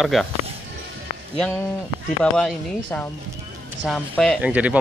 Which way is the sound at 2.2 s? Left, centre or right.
Centre.